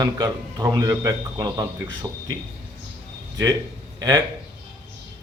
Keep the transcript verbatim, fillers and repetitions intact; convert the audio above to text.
এখানকার ধর্মনিরপেক্ষ গণতান্ত্রিক শক্তি যে এক।